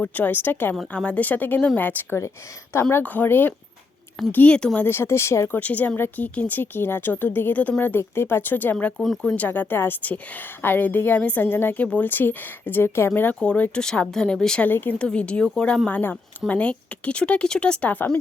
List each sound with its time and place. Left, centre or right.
0.0 s a woman's voice: left
0.9 s a woman's voice: centre
4.9 s speech: left
5.5 s a woman's voice: left
13.4 s speech: centre
14.7 s a woman's voice: left
14.9 s speech: centre
15.9 s a woman's voice: left